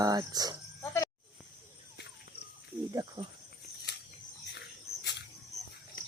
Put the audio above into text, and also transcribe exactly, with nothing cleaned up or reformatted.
গাছ। এই দেখো।